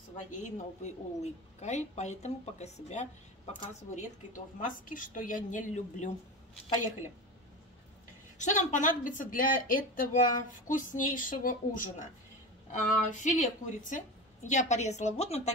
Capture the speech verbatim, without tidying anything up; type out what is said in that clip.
Своей новой улыбкой, поэтому пока себя показываю редко и то в маске, что я не люблю. Поехали! Что нам понадобится для этого вкуснейшего ужина? А, филе курицы я порезала вот на